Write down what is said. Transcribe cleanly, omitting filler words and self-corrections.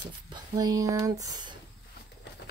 Of plants.